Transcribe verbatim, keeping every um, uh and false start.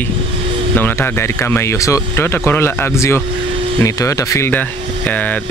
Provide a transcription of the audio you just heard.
Na unataka gari kama hiyo. So Toyota Corolla Axio ni Toyota Fielder uh,.